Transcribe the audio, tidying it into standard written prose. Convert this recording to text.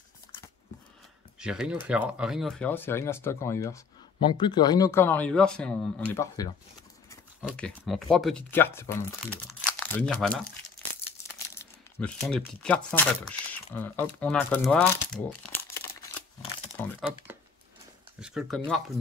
J'ai Rhinoféros et Rhinastoc en reverse. Manque plus que Rhinocorne en reverse et on est parfait là. Ok. Bon, trois petites cartes, c'est pas non plus le Nirvana. Mais ce sont des petites cartes sympatoches. Hop, on a un code noir. Oh. Attendez, hop. Est-ce que le code noir peut